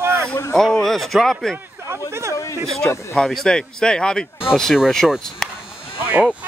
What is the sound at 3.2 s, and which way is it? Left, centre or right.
Speech, centre.